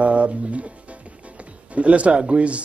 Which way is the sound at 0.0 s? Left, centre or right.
Right.